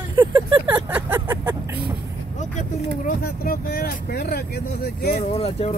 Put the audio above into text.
No, que tu mugrosa troca era perra, que no sé qué.